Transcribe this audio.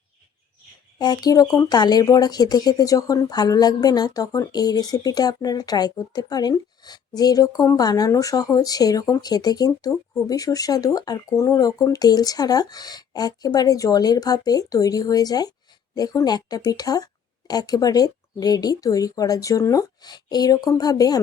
একই রকম তালের বড়া খেতে খেতে যখন ভালো লাগবে না, তখন এই রেসিপিটা আপনারা ট্রাই করতে পারেন। যেই রকম বানানো সহজ, সেই রকম খেতে কিন্তু খুবই সুস্বাদু, আর কোনো রকম তেল ছাড়া একেবারে জলের ভাপে তৈরি হয়ে যায়। দেখুন, একটা পিঠা একেবারে রেডি তৈরি করার জন্য। এই রকমভাবে।